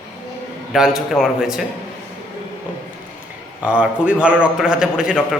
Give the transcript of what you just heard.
ডান চোখে আমার হয়েছে। আর খুবই ভালো ডক্টরের হাতে পড়েছে, ডক্টর।